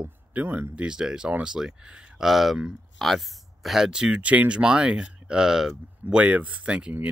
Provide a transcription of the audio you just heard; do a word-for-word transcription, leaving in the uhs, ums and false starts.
Doing these days, honestly. Um, I've had to change my uh, way of thinking, you